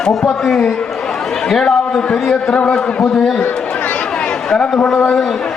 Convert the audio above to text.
37வது பெரிய திருவிளக்கு பூஜையில் கலந்து கொள்வதில்.